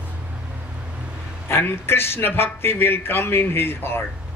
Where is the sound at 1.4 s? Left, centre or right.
Left.